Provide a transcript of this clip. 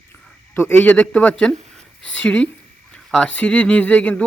তো এই যে দেখতে পাচ্ছেন সিঁড়ি, আর সিঁড়ির নিচ দিয়ে কিন্তু